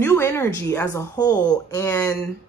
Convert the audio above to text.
New energy as a whole. And